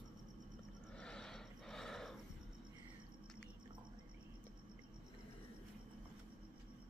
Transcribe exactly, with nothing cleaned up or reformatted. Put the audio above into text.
(no speech)